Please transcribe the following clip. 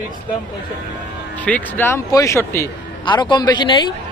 Fixed দাম 65। আরো কম বেশি নেই?